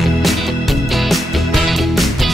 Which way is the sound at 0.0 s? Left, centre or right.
Centre.